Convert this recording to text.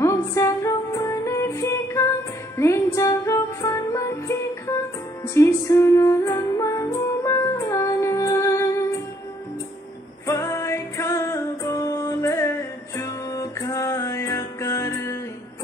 Nokjakrok mwnwi phikha, lengjakrok phan manphikha, Jisuno langma manwi. Phaikha bole chukha yakarwi.